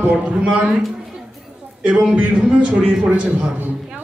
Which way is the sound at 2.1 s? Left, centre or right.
Right.